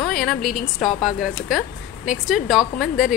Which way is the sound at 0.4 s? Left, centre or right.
Left.